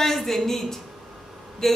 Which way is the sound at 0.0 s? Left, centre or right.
Centre.